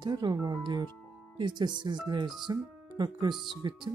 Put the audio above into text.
Rol alıyor. Biz de sizler için Burak Özçivit'in.